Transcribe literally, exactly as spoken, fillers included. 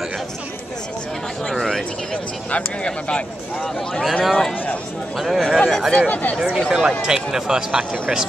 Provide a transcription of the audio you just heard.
Alright. I'm gonna get my bag. No, no. I don't, I don't, I don't, I don't really feel like taking the first pack of crisps.